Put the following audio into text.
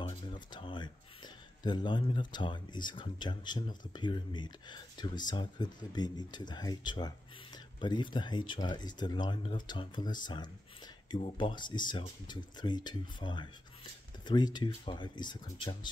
Alignment of time. The alignment of time is a conjunction of the pyramid to recycle the bin into the Hatra. But if the Hatra is the alignment of time for the sun, it will box itself into 325. The 325 is the conjunction.